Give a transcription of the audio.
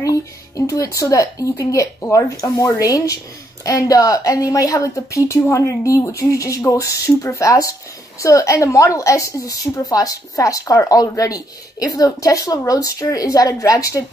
Into it so that you can get more range, and they might have like the P200D, which you just go super fast. So, and the Model S is a super fast car already. If the Tesla Roadster is at a drag strip,